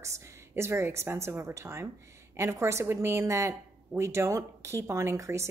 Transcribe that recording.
Is very expensive over time. And of course, it would mean that we don't keep on increasing.